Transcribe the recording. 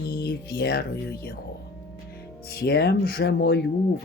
Верою Его. Темже молю.